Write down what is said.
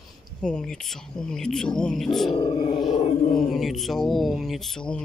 Умница, умница, умница. Умница, умница, умница.